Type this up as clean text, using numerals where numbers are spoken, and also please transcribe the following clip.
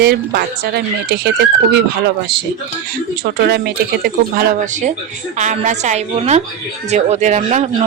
বাচ্চারা মেটে খেতে খুবই ভালোবাসে, ছোটরা মেটে খেতে খুব ভালোবাসে। আর আমরা চাইবো না যে ওদের আমরা।